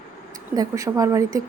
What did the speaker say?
দেখো সবার বাড়িতে।